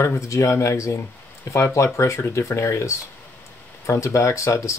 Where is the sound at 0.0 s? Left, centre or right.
Left.